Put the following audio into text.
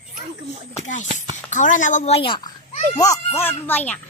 Kan gemuk dia guys. Kau orang nak berapa banyak? Mok, mok nak berapa banyak?